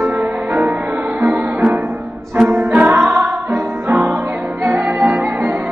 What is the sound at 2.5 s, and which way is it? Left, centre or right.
Music, right.